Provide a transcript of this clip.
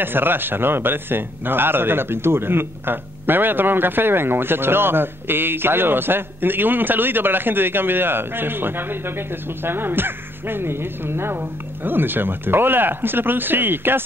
Se raya, ¿no? Me parece. Arde. No, saca la pintura. Ah. Me voy a tomar un café y vengo, muchachos. No, Saludos, ¿eh? Un saludito para la gente de Cambio de A. Se fue. Carlito, que este es un salame. Vení, es un nabo. ¿A dónde llamaste? Hola. ¿No se la producción? Sí, ¿qué haces?